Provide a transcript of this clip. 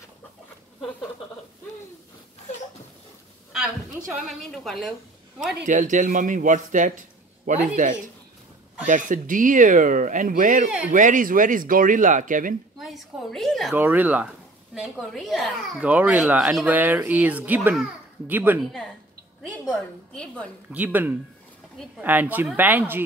อ้าวนี่โชว์ให้มามี่ดูก่อนเร็ว What is Tell mommy, what's that? What is that? It? That's a deer. And where is gorilla, Kevin? Where is gorilla? Gorilla. ไหน gorilla? Gorilla. And where is gibbon? Gibbon. Gibbon. Gibbon. Gibbon. Gibbon. And chimpanzee.